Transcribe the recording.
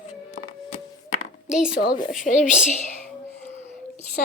Neyse, olmuyor şöyle bir şey.